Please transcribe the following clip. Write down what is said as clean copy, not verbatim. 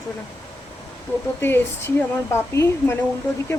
না, টোটোতে এসছি, আমার বাপি মানে উল্টো দিকে।